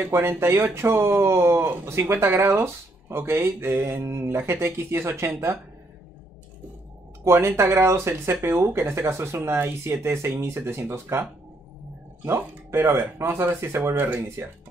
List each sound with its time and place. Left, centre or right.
0.0 s speech: right
7.2 s speech: right
9.8 s speech: right
12.3 s speech: right